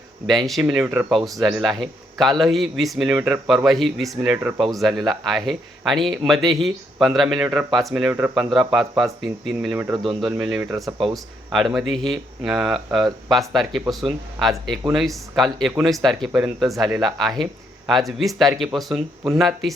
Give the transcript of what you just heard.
82 millimetre पाऊस झालेला आहे. कालही 20 मिलीमीटर, परवाही 20 मिलीमीटर पाऊस झालेला आहे आणि मध्येही 15 millimetre, 5 millimetre, 15, 5, 5, 3, 3 millimetre, 2, 2 मिलीमीटरचा पाऊस आडमध्येही 5 तारखेपासून आज 19, काल 19 तारखेपर्यंत झालेला आहे. आज 20 तारखेपासून पुन्हा 30.